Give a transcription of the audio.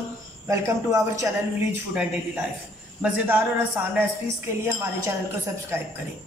Welcome to our channel Village Food and Daily Life। मज़ेदार और आसान रेसिपीज़ के लिए हमारे चैनल को सब्सक्राइब करें।